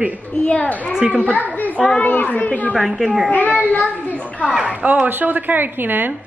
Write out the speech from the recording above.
Yeah. So you can put all those in the piggy bank in here. And I love this card. Oh, show the card, Keenan.